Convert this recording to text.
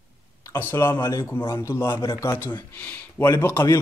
Asalaamu calaykum waraxmatullaahi wabarakaatu. Waliba qabiil.